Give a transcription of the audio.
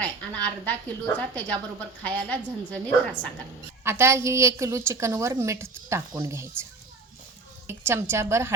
आणि अर्धा किलोचा त्याच्याबरोबर खायला झणझणीत रस्सा करा. आता ही 1 किलो चिकनवर मीठ टाकून घ्यायचं, 1 चमचाभर.